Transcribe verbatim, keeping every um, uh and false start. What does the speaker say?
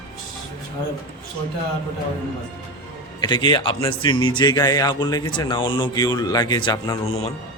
সাড়ে ছয়টা আটটা এরকম বাজে। এটা কি আপনার স্ত্রী নিজে গায়ে আগুন লেগেছে, না অন্য কেউ লাগিয়েছে, আপনার অনুমান?